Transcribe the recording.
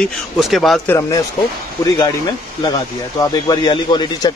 उसके बाद फिर हमने उसको पूरी गाड़ी में लगा दिया है। तो आप एक बार ये वाली क्वालिटी चेक।